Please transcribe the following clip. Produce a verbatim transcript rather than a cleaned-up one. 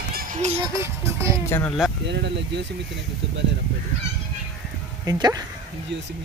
ಚಾನಲ್ಲ. ಎರಡಲ್ಲ ಜಿಯೋ ಸಿಮ್ ಇತ್ತಿನ ಸುಬ್ಬಲೆ ರಪ್ಪಡಿ. ಎಂಚ? ಜಿಯೋ ಸಿಮ್.